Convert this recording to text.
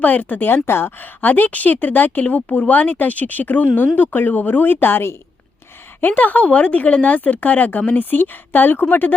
ಇರ್ತದೆ ಅಂತ ಅದೇ ಕ್ಷೇತ್ರದ ಕೆಲವು ಪೂರ್ವಾನ್ವಿತ ಶಿಕ್ಷಕರು ನೊಂದುಕೊಳ್ಳುವವರು ಇದ್ದಾರೆ. ಇಂತಹ ವರದಿಗಳನ್ನು ಸರ್ಕಾರ ಗಮನಿಸಿ ತಾಲೂಕು ಮಟ್ಟದ.